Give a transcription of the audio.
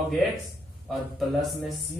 X और plus में c।